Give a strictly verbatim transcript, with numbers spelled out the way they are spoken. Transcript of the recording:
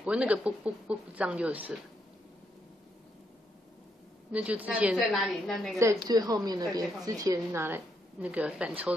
不过那个不不不不脏就是了。那就之前在哪里？那那个在最后面那边，之前拿来那个反抽。